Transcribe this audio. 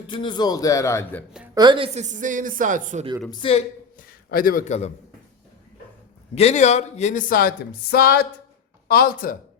Üzüntünüz oldu herhalde. Öyleyse size yeni saat soruyorum. Sil. Hadi bakalım. Geliyor yeni saatim. Saat 6.